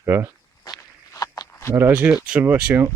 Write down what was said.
Na razie trzeba się